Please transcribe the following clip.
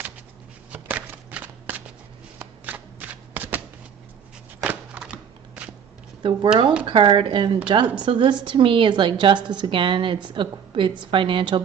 The World card, and so this to me is like justice again. It's financial.